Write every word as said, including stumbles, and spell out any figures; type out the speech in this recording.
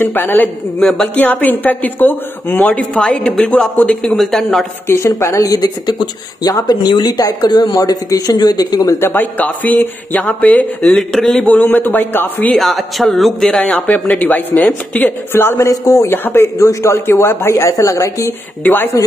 Panel है, बल्कि यहाँ पे इनफैक्ट इसको मॉडिफाइड बिल्कुल आपको देखने को मिलता है नोटिफिकेशन पैनल। ये देख सकते हैं कुछ यहाँ पे न्यूली टाइप का जो है मॉडिफिकेशन जो है देखने को मिलता है भाई। काफी यहाँ पे लिटरली बोलूं मैं तो भाई काफी अच्छा लुक दे रहा है यहाँ पे अपने डिवाइस में, ठीक है। फिलहाल मैंने इसको यहाँ पे जो इंस्टॉल किया हुआ है भाई, ऐसा लग रहा है कि डिवाइस में।